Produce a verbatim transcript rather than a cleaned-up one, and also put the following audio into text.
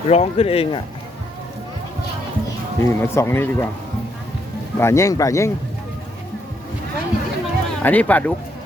ร้องขึ้นเองอ่ะ นี่มาส่องนี่ดีกว่า ปลาแย่งปลาแย่ง อันนี้ปลาดุก